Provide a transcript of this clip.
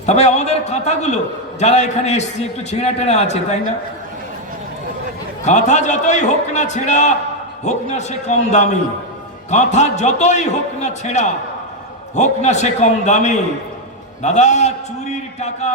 তবে আমাদের কাঁথাগুলো যারা এখানে এসছে একটু ছেঁড়া টেরা আছে, তাই না? কাঁথা যতই হোক না ছেঁড়া, হোক না সে কম দামি। কাঁথা যতই হোক না ছেঁড়া, হোক না সে কম দামি, দাদা চুরির টাকা।